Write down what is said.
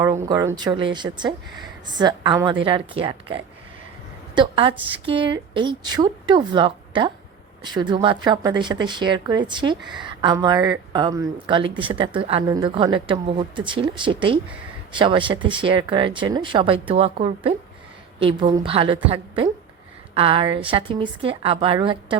গরম গরম চলে এসেছে। আমাদের আর কি আটকায়। তো আজকের এই ছোট্ট ভ্লগটা শুধুমাত্র আপনাদের সাথে শেয়ার করেছি। আমার কলিগদের সাথে এত আনন্দ ঘন একটা মুহূর্ত ছিল, সেটাই সবার সাথে শেয়ার করার জন্য। সবাই দোয়া করবেন এবং ভালো থাকবেন। আর সাথী মিসকে আবারও একটা।